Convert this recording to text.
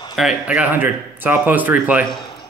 All right, I got 100, so I'll post a replay.